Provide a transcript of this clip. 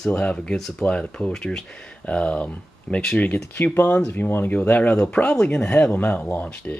Still have a good supply of the posters. Make sure you get the coupons if you want to go that route. They're probably going to have them out launch day.